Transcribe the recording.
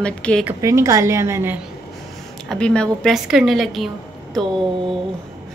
के कपड़े निकाले हैं मैंने, अभी मैं वो प्रेस करने लगी हूँ। तो।